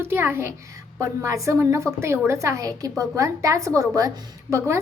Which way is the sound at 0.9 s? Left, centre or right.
Right.